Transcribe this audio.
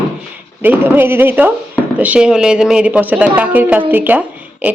দেখি তো মেহেদি, দেখি তো। তো সে হলো এই যে মেহেদি পড়ছে তার কাকির কাছ থেকে।